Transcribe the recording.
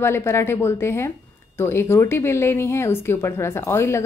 वाले पराठे बोलते हैं। तो एक रोटी बेल लेनी है, उसके ऊपर थोड़ा सा ऑयल लगा।